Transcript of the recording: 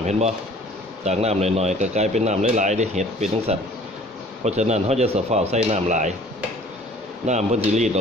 เห็นบ่ จากน้ำหน่อยๆ ก็กลายเป็นน้ำหลายๆ เด้ เห็ดเป็นจั่งซั้น เพราะฉะนั้นเฮาอย่าสะฟ้าวใส่น้ำหลาย น้ำเพิ่นสิรีดอ